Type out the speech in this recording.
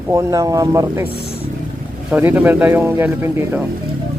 Po ng Martes. So dito meron tayong yellow pin dito.